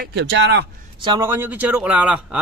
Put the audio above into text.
Kiểm tra nào, xem nó có những cái chế độ nào nào.